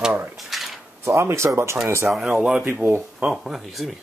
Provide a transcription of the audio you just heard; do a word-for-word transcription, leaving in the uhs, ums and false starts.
Alright. So I'm excited about trying this out. I know a lot of people... Oh, well, you can see me.